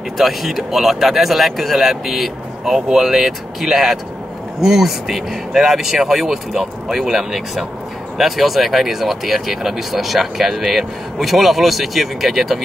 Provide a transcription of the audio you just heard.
Itt a híd alatt. Tehát ez a legközelebbi, ahol lét ki lehet húzni. Legalábbis én, ha jól tudom, ha jól emlékszem. Lehet, hogy azzal megnézem a térképen a biztonság kedvéért. Úgyhogy holnap valószínűleg kijövünk egyet a